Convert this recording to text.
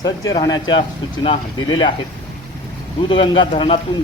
सज्ज राहण्याच्या सूचना दिलेल्या आहेत. दूधगंगा धरणातून.